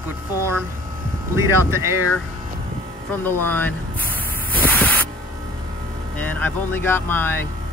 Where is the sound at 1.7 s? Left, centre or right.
Centre.